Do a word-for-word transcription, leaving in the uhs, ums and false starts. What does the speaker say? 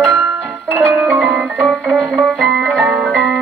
(no speech)